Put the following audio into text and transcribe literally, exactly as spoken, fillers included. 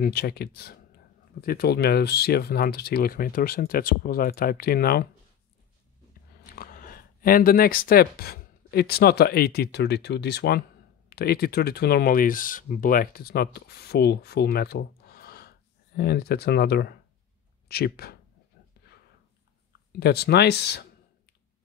Check it. But he told me I have seven hundred kilometers, and that's what I typed in now. And the next step, it's not a eighty thirty-two, this one. The eighty thirty-two normally is black, it's not full, full metal. And that's another chip. That's nice.